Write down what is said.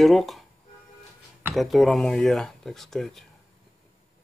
Сырок, которому я, так сказать,